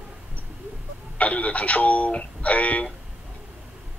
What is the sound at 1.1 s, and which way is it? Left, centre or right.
Speech, left.